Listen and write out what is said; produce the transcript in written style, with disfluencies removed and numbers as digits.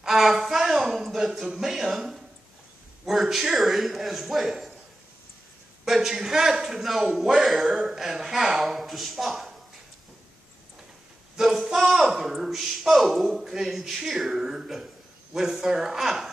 I found that the men were cheering as well, but you had to know where and how to spot it. The fathers spoke and cheered with their eyes.